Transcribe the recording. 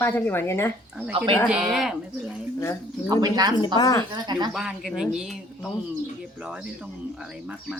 ป้าชอบกินหวานเย็นนะ อะไรก็ได้เจ๊ไม่เป็นไร นะ เอาเป็นน้ำสตรอเบอรี่ก็แล้วกันนะ อยู่บ้านกันอย่างนี้ต้องเรียบร้อยไม่ต้องอะไรมากมาย